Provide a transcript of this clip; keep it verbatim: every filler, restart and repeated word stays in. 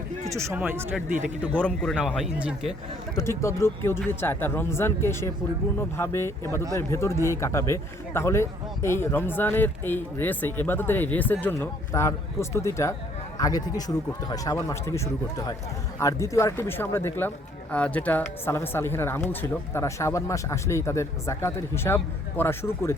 কিছু সময় স্টার্ট দিয়ে এটাকে একটু গরম করে নেওয়া হয় ইঞ্জিনকে। তো ঠিক তদ্রূপ কেউ যদি চায় তার রমজানকে সে পরিপূর্ণভাবে এবাদতের ভেতর দিয়েই কাটাবে, তাহলে এই রমজানের এই রেসে, এবাদতের এই রেসের জন্য তার প্রস্তুতিটা আগে থেকে শুরু করতে হয়, শাবান মাস থেকে শুরু করতে হয়। আর দ্বিতীয় আরেকটি বিষয় আমরা দেখলাম, যেটা সালাফে সালিহিনের আমল ছিল, তারা শাবান মাস আসলেই তাদের জাকাতের হিসাব করা শুরু করে।